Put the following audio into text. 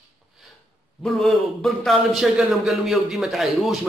بن طالب شا قال لهم؟ قال لهم يا ودي ما تعايروش.